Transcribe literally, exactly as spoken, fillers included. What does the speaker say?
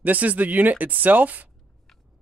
This is the unit itself.